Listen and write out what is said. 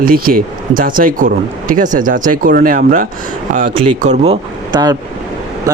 লিখে যাচাই করুন, ঠিক আছে? যাচাই করুনে আমরা ক্লিক করব।